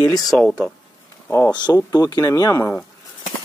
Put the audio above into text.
Ele solta, ó. Ó, soltou aqui na minha mão.